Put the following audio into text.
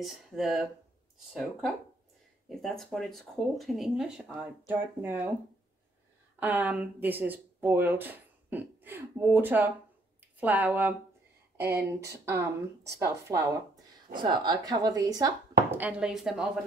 The soaker, if that's what it's called in English, I don't know. This is boiled water, flour, and spelt flour. So I cover these up and leave them overnight.